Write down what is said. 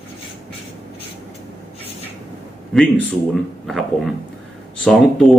วิ่ง0นะครับผม2ตัว